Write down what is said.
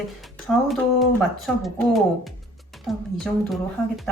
좌우도 맞춰보고 딱 이 정도로 하겠다.